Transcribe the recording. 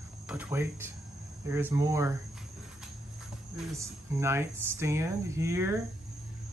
But wait, there is more. This nightstand here.